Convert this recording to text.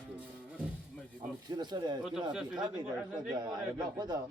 Ama çi ser O taksiye söyledim, bu Hasan değil mi oraya geldi?